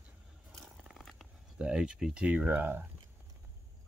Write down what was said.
The HPT rod.